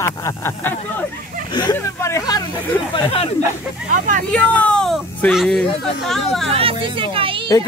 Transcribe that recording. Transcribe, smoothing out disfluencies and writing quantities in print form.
Ya se me emparejaron, ya se me emparejaron. ¡Dios! Sí. Casi se caía.